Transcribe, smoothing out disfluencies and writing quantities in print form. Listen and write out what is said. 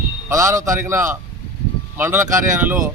16వ తారీఖున మండల కార్యాలయంలో.